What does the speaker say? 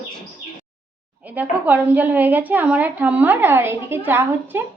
এই দেখো গরম জল হয়ে গেছে আমার আর ঠাম্মার, আর এইদিকে চা হচ্ছে।